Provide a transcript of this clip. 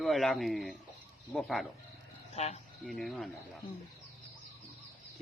ว่าหลักนี่บ่พลาดหรอก ค่ะ นี่แน่นอนหลัก